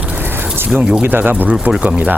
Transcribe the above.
지금 여기다가 물을 뿌릴 겁니다.